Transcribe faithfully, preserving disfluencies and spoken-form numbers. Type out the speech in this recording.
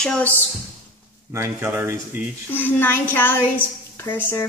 Nachos. Nine calories each. Nine calories per serve.